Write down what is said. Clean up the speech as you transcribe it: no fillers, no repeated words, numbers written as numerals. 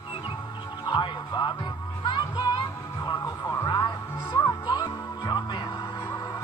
Hiya, Bobby. Hi, Ken. You want to go for a ride? Sure, Ken. Jump in.